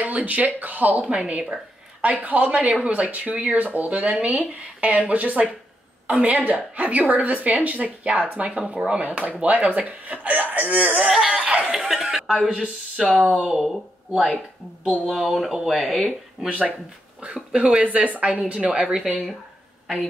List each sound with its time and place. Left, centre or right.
0.0 s speech: right
1.0 s speech: right
11.1 s speech: centre
16.4 s speech: right
17.8 s speech: right
18.8 s speech: centre